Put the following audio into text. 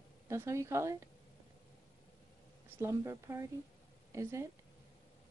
That's how you call it? Slumber party? Is it?